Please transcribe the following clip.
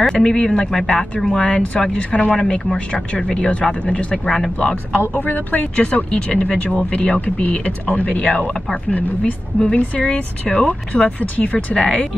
And maybe even like my bathroom one. So I just kind of want to make more structured videos rather than just like random vlogs all over the place, just so each individual video could be its own video apart from the moving series too. So that's the tea for today.